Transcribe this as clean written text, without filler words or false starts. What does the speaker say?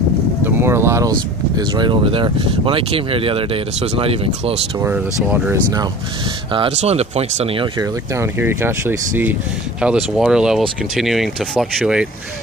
The Mourelatos is right over there. When I came here the other day, this was not even close to where this water is now. I just wanted to point something out here. Look down here, you can actually see how this water level is continuing to fluctuate.